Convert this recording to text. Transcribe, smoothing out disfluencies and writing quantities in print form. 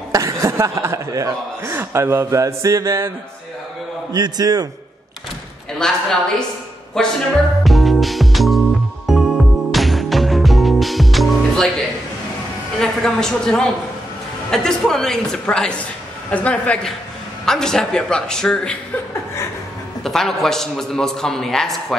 Yeah, I love that. See you, man. See you. Have a good one. You too. And last but not least, question number. It's leg day. And I forgot my shorts at home. At this point, I'm not even surprised. As a matter of fact, I'm just happy I brought a shirt. The final question was the most commonly asked question.